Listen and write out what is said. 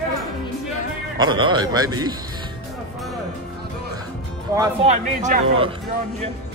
I don't know, maybe. All right, fine, me and Jack, you're on here.